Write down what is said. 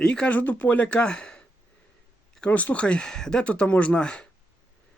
І кажу до поляка, кажу: "Слухай, де тут можна?"